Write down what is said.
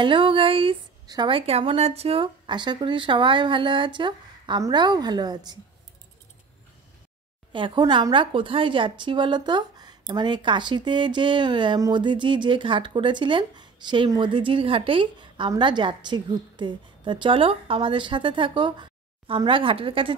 Hello guys, সবাই কেমন আছো? আশা করি সবাই ভালো আছো, আমরাও ভালো আছি। এখন আমরা কোথায় যাচ্ছি বলো তো? মানে কাশিতে যে মোদিজি যে ঘাট করেছিলেন সেই মোদিজির ঘাটেই আমরা যাচ্ছি ঘুরতে। তো চলো আমাদের সাথে থাকো। আমরা ঘাটের কাছে।